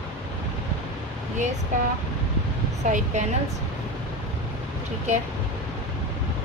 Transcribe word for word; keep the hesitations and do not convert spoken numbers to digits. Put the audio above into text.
ये इसका side panels, ठीक है।